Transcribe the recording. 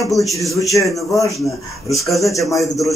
Было чрезвычайно важно рассказать о моих друзьях.